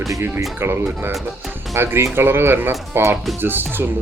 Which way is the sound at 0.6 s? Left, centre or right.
Right.